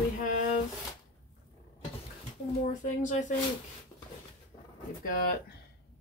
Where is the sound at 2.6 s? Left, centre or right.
Left.